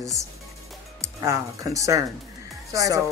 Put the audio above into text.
concern. So as a